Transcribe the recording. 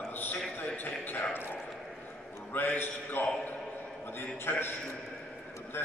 And the sick they take care of will raise to God with the intention of the